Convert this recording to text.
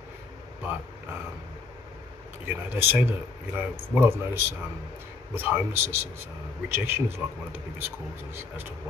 But, you know, they say that, you know, what I've noticed with homelessness is rejection is like one of the biggest causes as to why.